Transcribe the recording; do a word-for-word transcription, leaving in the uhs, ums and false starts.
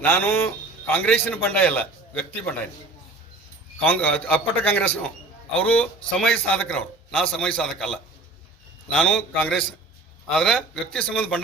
ನಾನು ಕಾಂಗ್ರೆಸ್ಸಿನ ಬಂಡಾಯ ಅಲ್ಲ, ವ್ಯಕ್ತಿ ಬಂಡಾಯ. ಕಾಂಗ್ ಅಪ್ಪಟ ಕಾಂಗ್ರೆಸ್ ಅವರು ಸಮಯ ಸಾಧಕರವರು, ನಾ ಸಮಯ ಸಾಧಕ ಅಲ್ಲ. ನಾನು ಕಾಂಗ್ರೆಸ್, ಆದ್ರೆ ವ್ಯಕ್ತಿ ಸಂಬಂಧ ಬಂಡ.